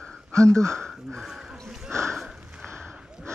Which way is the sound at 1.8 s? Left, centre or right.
Right.